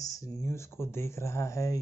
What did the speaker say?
इस न्यूज़ को देख रहा है।